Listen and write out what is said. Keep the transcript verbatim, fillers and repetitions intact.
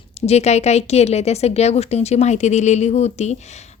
जे काय काय केलं आहे त्या सगळ्या गोष्टींची माहिती दिलेली होती.